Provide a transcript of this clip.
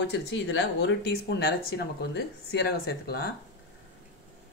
வச்சிருச்சு. இதில் 1 டீஸ்பூன் நிறச்சி நமக்கு வந்து சீரகம் சேர்த்துக்கலாம்.